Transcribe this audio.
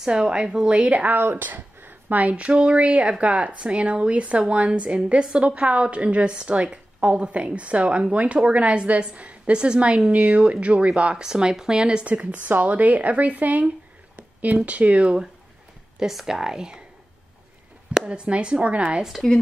So I've laid out my jewelry. I've got some Ana Luisa ones in this little pouch and just like all the things. So I'm going to organize this. This is my new jewelry box. So my plan is to consolidate everything into this guy so that it's nice and organized. You can